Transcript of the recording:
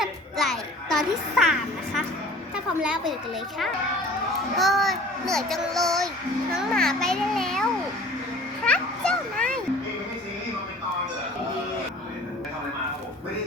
ไหลตอนที่ 3 นะคะ ถ้าพร้อมแล้วไปดูกันเลยค่ะ เฮ้ยเหนื่อยจังเลย น้องหมาไปได้แล้ว ครับเจ้านาย ไม่ได้ซีรีส์มาเป็นตอน ทำอะไรมาครับผมไม่ได้